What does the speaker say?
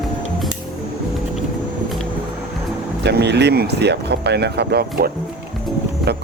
จะมีลิ่มเสียบเข้าไปนะครับแล้วกด แล้ว